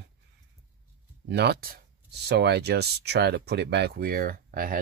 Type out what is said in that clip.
nut, so I just try to put it back where I had.